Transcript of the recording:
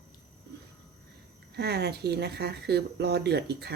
5 นาทีนะคะ คือรอเดือดอีกครั้ง